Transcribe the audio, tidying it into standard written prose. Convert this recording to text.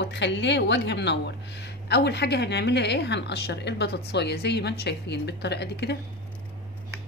وتخليه وجه منور. أول حاجة هنعملها إيه؟ هنقشر البطاطسايه زي ما أنتم شايفين بالطريقة دي كده.